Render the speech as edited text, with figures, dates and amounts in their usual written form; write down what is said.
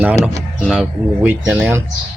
Na ano, na weight niya na yan.